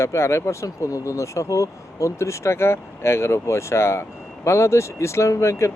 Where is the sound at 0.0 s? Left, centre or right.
Left.